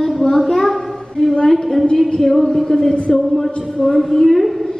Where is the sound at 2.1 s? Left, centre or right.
Centre.